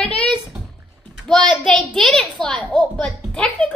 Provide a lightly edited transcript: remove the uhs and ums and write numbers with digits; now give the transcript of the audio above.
But they didn't fly. Oh, but technically.